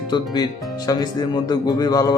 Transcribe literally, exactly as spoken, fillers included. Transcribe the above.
তদবির। স্বামী স্ত্রীর মধ্যে গভীর ভালোবাসা।